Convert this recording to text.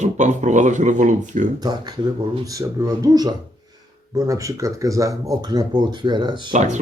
Pan wprowadzać rewolucję. Tak, rewolucja była duża, bo na przykład kazałem okna pootwierać. Tak.